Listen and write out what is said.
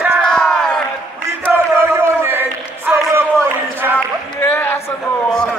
We don't know your name, so we'll call you Jack. Yeah, that's a good one.